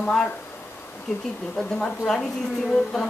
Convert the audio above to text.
धमार, क्योंकि ध्रुपद धमार पुरानी चीज़ थी, वो।